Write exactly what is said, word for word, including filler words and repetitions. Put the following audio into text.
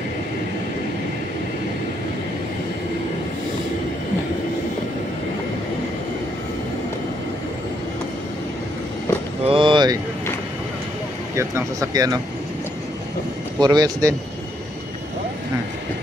Oy. Cute ng sasakyan, no? Four wheels din. Hmm.